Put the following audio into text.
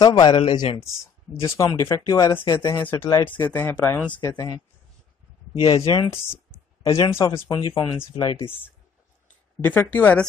सब viral agents, जिसको हम डिफेक्टिव वायरस कहते हैं, सैटेलाइट्स कहते हैं, प्रायोन्स कहते हैं, ये agents of spongiform encephalitis। Defective virus।